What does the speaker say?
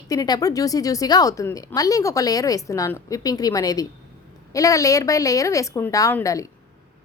తినేటప్పుడు జ్యూసీ జ్యూసీగా అవుతుంది. మళ్ళీ ఇంకొక లేయర్ వేస్తున్నాను విప్పింగ్ క్రీమ్ అనేది. ఇలాగ layer by layer వేసుకుంటూ ఉండాలి.